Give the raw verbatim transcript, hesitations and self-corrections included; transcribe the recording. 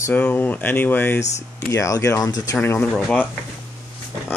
So anyways, yeah, I'll get on to turning on the robot.